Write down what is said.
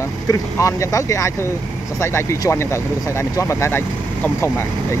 គ្រឹះអន់អញ្ចឹងទៅគេអាចធ្វើសរសៃដែកពីរជាន់អញ្ចឹងទៅឬសរសៃដែកមួយជាន់ប៉ុន្តែដែកធំធំបាទ។